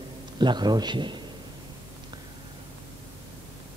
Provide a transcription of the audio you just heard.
La croce.